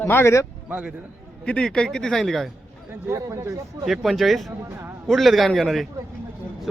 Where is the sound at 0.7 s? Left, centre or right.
Right.